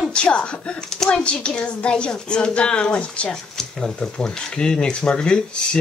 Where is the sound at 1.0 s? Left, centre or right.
Centre.